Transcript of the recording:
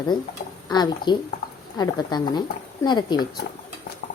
അത് ആവിക്ക് അടുപ്പത്തങ്ങനെ നിരത്തി വെച്ചു.